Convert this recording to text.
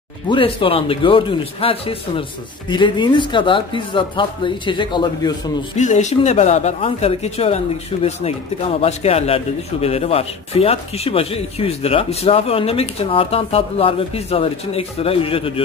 Bu restoranda gördüğünüz her şey sınırsız. Dilediğiniz kadar pizza, tatlı, içecek alabiliyorsunuz. Biz eşimle beraber Ankara Keçiören'deki şubesine gittik ama başka yerlerde de şubeleri var. Fiyat kişi başı 200 lira. İsrafı önlemek için artan tatlılar ve pizzalar için ekstra ücret ödüyorsunuz.